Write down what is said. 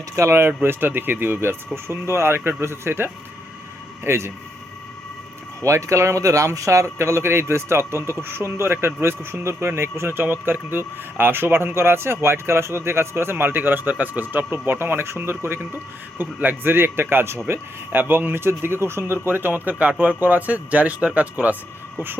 কালারের ড্রেসটা দেখিয়ে দিব ভিউয়ার্স। খুব সুন্দর আরেকটা ড্রেস হচ্ছে এটা, এই যে হোয়াইট কালারের মধ্যে রামসার ক্যাটালগের এই ড্রেসটা অত্যন্ত খুব সুন্দর একটা ড্রেস। খুব সুন্দর করে নেক পোর্শনে চমৎকার কিন্তু শো বাটন করা আছে, হোয়াইট কালার সুতো দিয়ে কাজ করা আছে, মাল্টি কালার সুতার কাজ করা আছে। Top to bottom অনেক সুন্দর করে কিন্তু খুব লাক্সারি একটা কাজ হবে এবং নিচের দিকে খুব সুন্দর করে চমৎকার কাটওয়ার্ক করা আছে, জারি সুতার কাজ করা আছে। খুব।